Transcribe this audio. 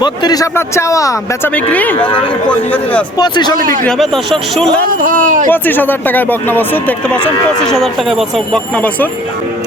32 আপনার চাওয়া, বেচা বিক্রি 25 হলে বিক্রি হবে। দর্শক শুনলেন, 25,000 টাকায় বকনা বাছুর দেখতে পাচ্ছেন, 25,000 টাকায় বকনা বাছুর।